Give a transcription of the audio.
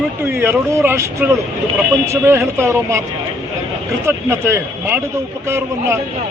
ದಯವಿಟ್ಟು ಈ ಎರಡೂ ರಾಷ್ಟ್ರಗಳು, ಇದು ಪ್ರಪಂಚವೇ ಹೇಳ್ತಾ ಇರೋ ಮಾತು, ಕೃತಜ್ಞತೆ, ಮಾಡಿದ ಉಪಕಾರವನ್ನು.